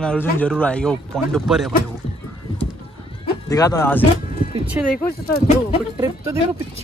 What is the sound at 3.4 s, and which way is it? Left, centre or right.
Speech, centre.